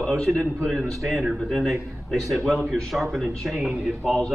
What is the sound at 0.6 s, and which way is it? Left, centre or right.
A man's voice, centre.